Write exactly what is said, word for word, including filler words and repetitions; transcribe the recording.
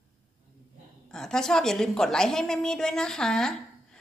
ถ้าชอบอย่าลืมกดไลค์ให้แม่มี่ด้วยนะคะ